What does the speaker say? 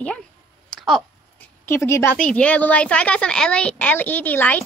Yeah. Oh, can't forget about these yellow lights. So I got some LED lights.